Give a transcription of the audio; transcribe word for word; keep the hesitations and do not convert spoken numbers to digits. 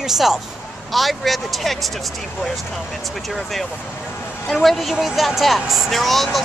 Yourself? I read the text of Steve Blair's comments, which are available. And where did you read that text? They're on the